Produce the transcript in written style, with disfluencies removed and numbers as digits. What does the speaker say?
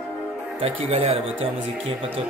Tá aqui, galera, botei uma musiquinha pra tocar.